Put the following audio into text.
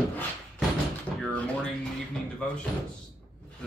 Your morning and evening devotions.